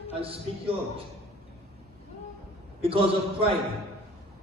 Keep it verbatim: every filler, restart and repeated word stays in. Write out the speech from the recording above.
And speak you out because of pride.